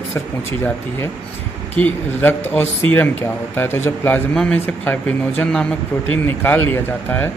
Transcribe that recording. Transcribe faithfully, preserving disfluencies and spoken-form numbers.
अक्सर पूछी जाती है कि रक्त और सीरम क्या होता है। तो जब प्लाज्मा में से फाइब्रिनोजन नामक प्रोटीन निकाल लिया जाता है।